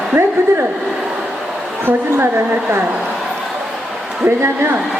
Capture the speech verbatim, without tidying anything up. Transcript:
왜 그들은 거짓말을 할까요? 왜냐하면.